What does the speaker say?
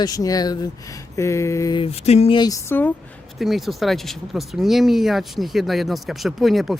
W tym miejscu. W tym miejscu starajcie się po prostu nie mijać, niech jedna jednostka przepłynie po